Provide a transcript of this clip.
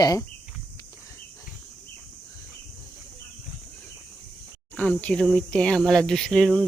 आहे. आमची रूम इथे, आम्हाला दुसरी रूम.